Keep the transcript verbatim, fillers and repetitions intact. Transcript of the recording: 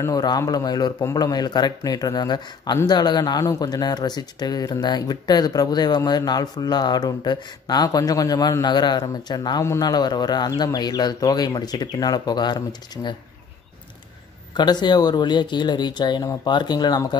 ஒரு ஆம்பளை மயில் ஒரு பொம்பளை மயில் கரெக்ட் பண்ணிகிட்டு இருந்தாங்க. அந்த அழகை நானும் கொஞ்ச நேரம் ரசிச்சுட்டு இருந்தேன். விட்டு அது பிரபுதேவா மாதிரி நாள் ஃபுல்லாக ஆடுன்ட்டு நான் கொஞ்சம் கொஞ்சமாக நகர ஆரம்பித்தேன். நான் முன்னால் வர வர அந்த மயில் அது தோகை மடிச்சுட்டு பின்னால் போக ஆரம்பிச்சிருச்சுங்க. கடைசியாக ஒரு வழியாக கீழே ரீச் ஆகி நம்ம பார்க்கிங்கில் நமக்காக.